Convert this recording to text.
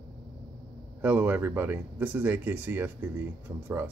Hello everybody, this is AKC FPV from Thrust.